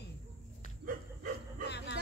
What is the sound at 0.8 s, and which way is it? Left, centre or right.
Dog, right.